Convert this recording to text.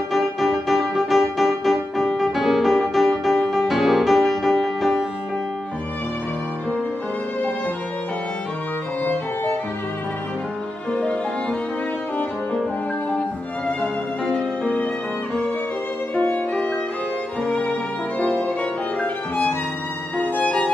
(no speech)